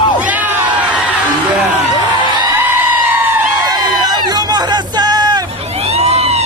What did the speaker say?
Love you, Maharaj Saheb.